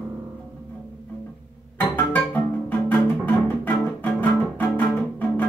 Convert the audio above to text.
(no speech)